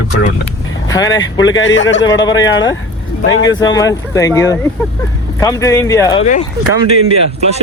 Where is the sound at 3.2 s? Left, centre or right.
Left.